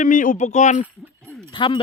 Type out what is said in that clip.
มีอุปกรณ์ ทำ